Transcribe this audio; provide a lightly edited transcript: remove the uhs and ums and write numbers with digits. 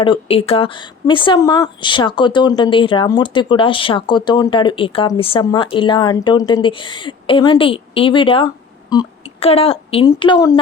ఇక మిస్సమ్మ షాక్ అవుతూ ఉంటుంది. రామ్మూర్తి కూడా షాక్ అవుతూ ఉంటాడు. ఇక మిస్సమ్మ ఇలా అంటూ ఉంటుంది, ఏమండి ఈవిడ ఇక్కడ ఇంట్లో ఉన్న